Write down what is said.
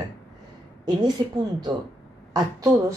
En ese punto, a todos.